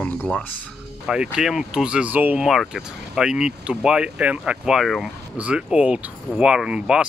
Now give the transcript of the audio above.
Glass. I came to the zoo market. I need to buy an aquarium. The old Warren.